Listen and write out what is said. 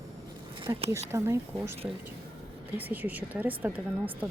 Такі штани коштують 1490.